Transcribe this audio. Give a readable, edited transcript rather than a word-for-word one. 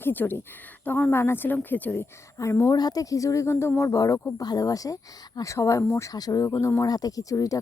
খিচুড়ি। তখন বানাচ্ছিলাম খিচুড়ি। আর মোর হাতে খিচুড়ি কিন্তু মোর বড় খুব ভালোবাসে, আর সবাই, মোর শাশুড়িও কিন্তু মোর হাতে খিচুড়িটা।